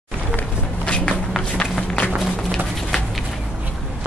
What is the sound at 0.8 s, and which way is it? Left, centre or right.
Walk, left.